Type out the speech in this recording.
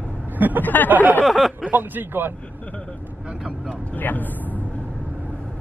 忘记关。刚看不到。亮死。